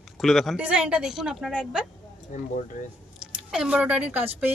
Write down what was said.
খুলে দেখান। ডিজাইনটা দেখুন আপনারা একবার। এমব্রয়ডারির কাজ পেয়ে।